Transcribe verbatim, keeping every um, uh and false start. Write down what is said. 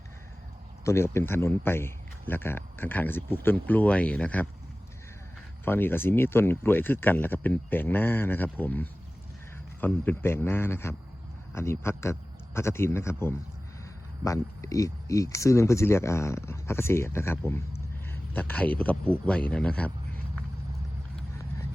ตัวนี้ก็เป็นถนนไปแล้วก็ข้างๆก็สิปลูกต้นกล้วยนะครับ ฝั่งนี้ก็สิมีต้นกล้วยคือกัน แล้วก็เป็นแปลงหน้านะครับ ผม ฝั่งนี้เป็นแปลงหน้านะครับ อันนี้ผักกะผักกระถินนะครับ ผม บ้านอีกอีกชื่อหนึ่งเพิ่นสิเรียกอ่าผักเกษตรนะครับ ผม ตะไคร้เพิ่นก็ปลูกไว้นะนะครับ